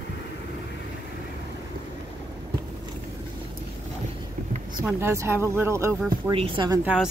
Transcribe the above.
This one does have a little over 47,000